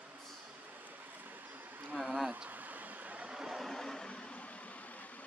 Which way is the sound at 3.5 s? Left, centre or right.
Centre.